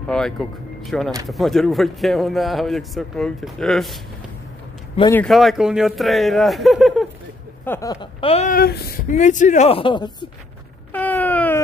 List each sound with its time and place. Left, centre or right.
0.1 s a man's voice: centre
5.1 s a man's voice: centre
7.6 s speech: centre
10.9 s wail: centre